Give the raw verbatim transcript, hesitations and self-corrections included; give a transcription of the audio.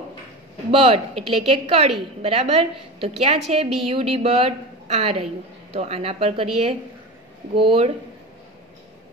બડ એટલે કે કળી, બરાબર? તો ક્યાં છે બીયુડી બડ? આ રહ્યું. તો આના પર કરીએ ગોળ.